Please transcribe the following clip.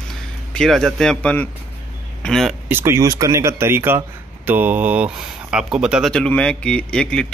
फिर आ जाते हैं अपन इसको यूज़ करने का तरीका। तो आपको बताता चलूँ मैं कि 1 लीटर।